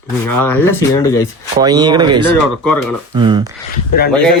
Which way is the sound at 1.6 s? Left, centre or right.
Centre.